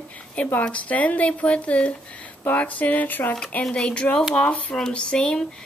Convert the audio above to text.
A box. Then they put the box in a truck and they drove off from same.